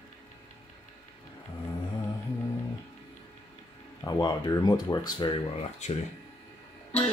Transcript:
Oh wow, the remote works very well actually.